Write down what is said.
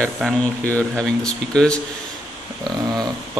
Panel here having the speakers,